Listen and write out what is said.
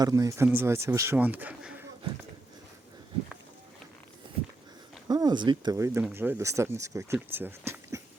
Гарна, яка називається вишиванка. А звідти вийдемо вже й до Стебницького кільця.